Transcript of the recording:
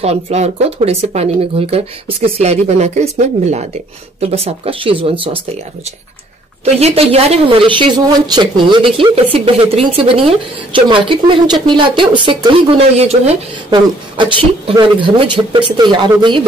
Cornflour को थोड़े से पानी में घोलकर इसकी स्लरी बनाकर इसमें मिला दें, तो बस आपका शेजवान सॉस तैयार हो जाएगा। तो ये तैयार है हमारी शेजवान चटनी। ये देखिए कैसी बेहतरीन से बनी है। जो मार्केट में हम चटनी लाते हैं उससे कई गुना ये जो है अच्छी हमारे घर में झटपट से तैयार हो गई है।